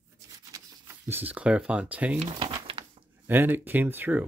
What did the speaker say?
This is Clairefontaine, and it came through.